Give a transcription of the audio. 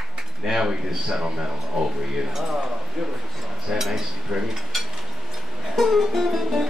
Now we do Sentimental Over You. Oh, beautiful song. Is that nice and pretty?